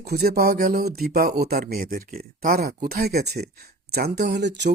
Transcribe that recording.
খুঁজে পাওয়া গেল দীপা ও তার মেয়েদেরকে। তারা কোথায় গেছে জানতে হলে চোখ।